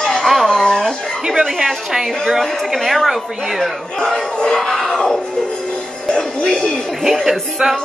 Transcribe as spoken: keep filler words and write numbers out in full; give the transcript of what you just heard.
Oh, he really has changed, girl. He took an arrow for you. He is so